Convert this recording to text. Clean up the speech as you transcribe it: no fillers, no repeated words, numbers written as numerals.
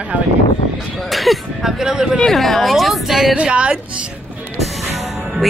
How it is. I've got a little bit of a cold. We just did. Judge. We